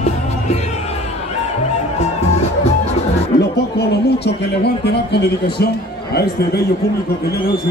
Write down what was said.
Lo poco o lo mucho que levante va con dedicación a este bello público que el día de hoy se